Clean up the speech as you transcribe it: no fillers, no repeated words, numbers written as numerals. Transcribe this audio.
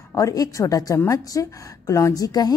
और 1 छोटा चम्मच कलौंजी का है।